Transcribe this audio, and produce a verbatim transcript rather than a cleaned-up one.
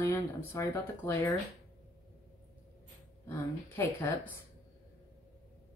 I'm sorry about the glare. Um, K-Cups.